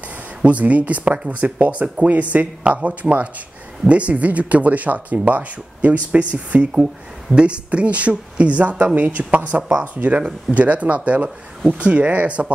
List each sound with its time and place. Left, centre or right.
0.4 s speech: right
9.6 s speech: centre
9.9 s speech: right